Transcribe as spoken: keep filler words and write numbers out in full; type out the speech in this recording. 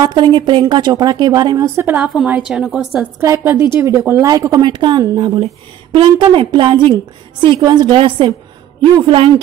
बात करेंगे प्रियंका चोपड़ा के बारे में। उससे पहले आप हमारे चैनल को सब्सक्राइब कर दीजिए, वीडियो को लाइक और कमेंट करना ना भूलें। प्रियंका ने प्लाजिंग सीक्वेंस ड्रेस से you flying.